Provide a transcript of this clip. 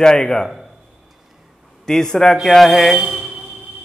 जाएगा। तीसरा क्या है?